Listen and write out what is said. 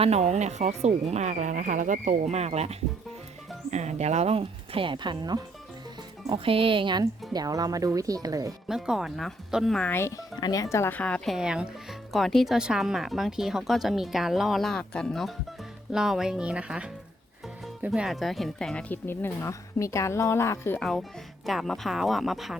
น้องเนี่ยเขาสูงมากแล้วนะคะ แล้วก็โตมากแล้ว เดี๋ยวเราต้องขยายพันธุ์เนาะ โอเค งั้นเดี๋ยวเรามาดูวิธีกันเลย เมื่อก่อนเนาะต้นไม้ อันเนี้ยจะราคาแพง ก่อนที่จะชำอ่ะ บางทีเขาก็จะมีการล่อรากกันเนาะ ล่อไว้อย่างนี้นะคะ เพื่อนๆอาจจะเห็นแสงอาทิตย์นิดนึงเนาะ มีการล่อรากคือเอากาบมะพร้าวอ่ะมาพัน